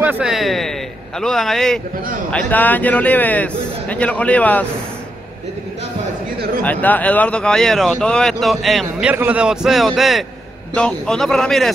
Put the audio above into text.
Jueces saludan ahí. Ahí está Ángel Olivas. Ángel Olivas. Ahí está Eduardo Caballero. Todo esto en miércoles de boxeo de Don Onofre Ramírez.